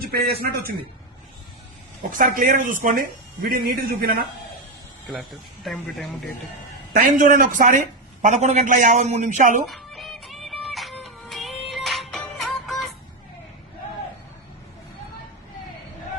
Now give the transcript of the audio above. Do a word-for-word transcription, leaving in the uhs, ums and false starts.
Pay చేసినట్టు వచ్చింది. ఒకసారి క్లియర్ గా చూసుకోండి. వీడియో నీట్ గా చూపినా. Time to time date. Time చూడండి ఒకసారి, పదకొండు గంటల యాభై మూడు నిమిషాలు.